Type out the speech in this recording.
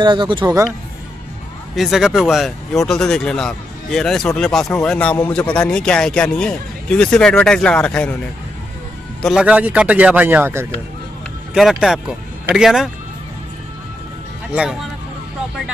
ऐसा कुछ होगा, इस जगह पे हुआ है। ये होटल तो देख लेना आप, ये रहा, इस होटल के पास में हुआ है। नाम वो मुझे पता नहीं है क्या है क्या नहीं है, क्योंकि सिर्फ एडवर्टाइज लगा रखा है इन्होंने। तो लग रहा है कि कट गया भाई यहाँ आकर के। क्या लगता है आपको, कट गया ना? लगा। प्रॉपर।